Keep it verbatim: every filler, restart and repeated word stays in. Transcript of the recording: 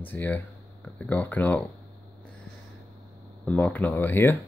So yeah, got the Gorkanaut, the Morkanaut over here.